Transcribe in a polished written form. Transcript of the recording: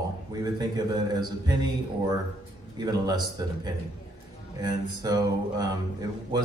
We would think of it as a penny or even less than a penny. And so it was.